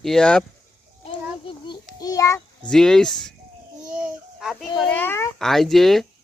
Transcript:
F G H I J.